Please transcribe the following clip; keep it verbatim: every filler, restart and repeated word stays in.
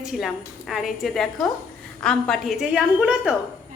ছিলাম। আর এই যে দেখো আম পাঠিয়েছে, এই আমগুলো তো।